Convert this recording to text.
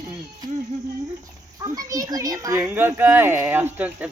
ಹೆಂಗಕ್ಕ ಅಷ್ಟೊಂದು.